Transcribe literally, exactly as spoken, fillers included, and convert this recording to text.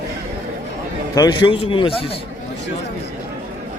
Tanışıyor musunuz bununla siz?